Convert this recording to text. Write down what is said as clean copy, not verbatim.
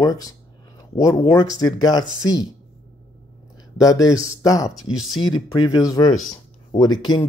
Works? What works did God see that they stopped? You see the previous verse where the king